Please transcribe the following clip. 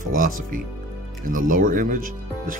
Philosophy, and the lower image is